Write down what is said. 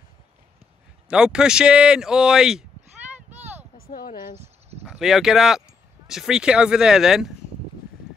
No pushing, oi! Handball. That's not on hands. Leo, get up. It's a free kick over there then.